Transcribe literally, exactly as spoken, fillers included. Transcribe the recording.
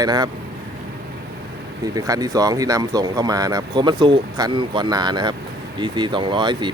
นะครับ นี่เป็นคันที่สองที่นำส่งเข้ามานะครับ โคมัตสุคันก่อนหนานะครับ พี ซี สองร้อยสี่